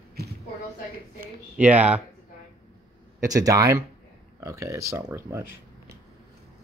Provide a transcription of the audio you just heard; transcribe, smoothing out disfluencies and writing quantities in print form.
Portal second stage? Yeah. It's a dime. It's a dime? Yeah. Okay, it's not worth much.